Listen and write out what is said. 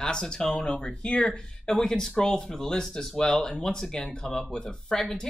Acetone over here, and we can scroll through the list as well and once again come up with a fragmentation.